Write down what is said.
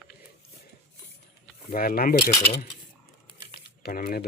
Wire લાંબો છે થોડો, પણ અમને.